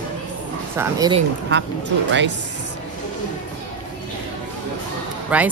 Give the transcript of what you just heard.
So I'm eating 밥 rice. Rice.